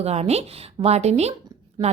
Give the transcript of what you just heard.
కానీ వాటిని.